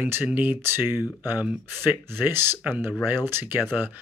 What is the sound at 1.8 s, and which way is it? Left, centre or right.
Speech, right.